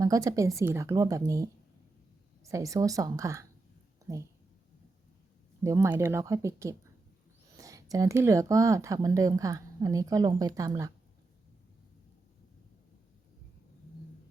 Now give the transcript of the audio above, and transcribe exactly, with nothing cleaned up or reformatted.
มันก็จะเป็นสี่หลักรวบแบบนี้ ใส่โซ่สองค่ะ นี่ เดี๋ยวใหม่เดี๋ยวเราค่อยไปเก็บ จากนั้นที่เหลือก็ถักเหมือนเดิมค่ะ อันนี้ก็ลงไปตามหลัก